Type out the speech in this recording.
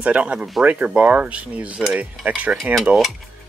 Since I don't have a breaker bar, I'm just gonna use a extra handle.